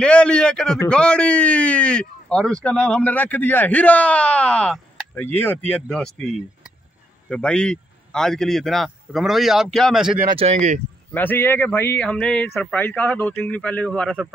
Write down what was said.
ले लिए एक गाड़ी और उसका नाम हमने रख दिया हीरा। तो ये होती है दोस्ती। तो भाई आज के लिए इतना। तो कमर भाई, आप क्या मैसेज देना चाहेंगे? मैसेज ये है कि भाई हमने सरप्राइज कहा था 2-3 दिन पहले, हमारा।